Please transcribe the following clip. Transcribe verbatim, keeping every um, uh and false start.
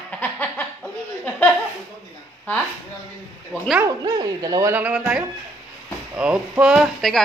Ha? Wag na, wag na. Eh, dalawa lang naman tayo. Opa. Teka.